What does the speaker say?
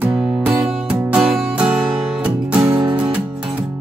(no speech)